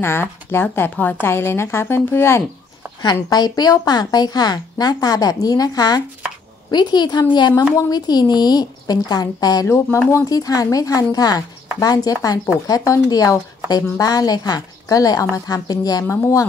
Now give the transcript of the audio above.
นาแล้วแต่พอใจเลยนะคะเพื่อนๆ หั่นไปเปรี้ยวปากไปค่ะ หน้าตาแบบนี้นะคะ วิธีทำแยมมะม่วงวิธีนี้เป็นการแปรรูปมะม่วงที่ทานไม่ทันค่ะ บ้านเจ๊ปานปลูกแค่ต้นเดียวเต็มบ้านเลยค่ะ ก็เลยเอามาทำเป็นแยมมะม่วง